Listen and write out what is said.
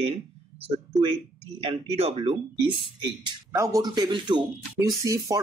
10. So 280 and TW is 8. Now go to table 2. You see for